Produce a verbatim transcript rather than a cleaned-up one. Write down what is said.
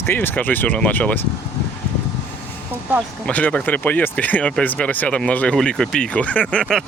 Київська жизнь вже почалась. Полтавська. Може, я так три поїздки і опять пересядемо на Жигулі копійку.